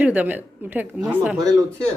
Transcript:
તમે ઠેક મસાલો. આમાં ભરેલું જ છે.